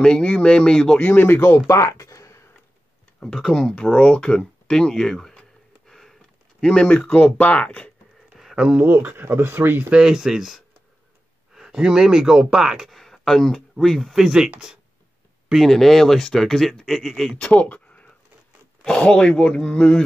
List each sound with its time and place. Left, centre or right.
0.0 s speech: centre
0.9 s speech: left
1.7 s a sound: left
3.4 s speech: centre
3.8 s speech: centre
5.9 s a sound: centre
6.7 s speech: left
8.3 s a sound: centre
8.8 s speech: right
10.0 s speech: centre
12.9 s speech: centre
15.5 s speech: centre
17.4 s speech: left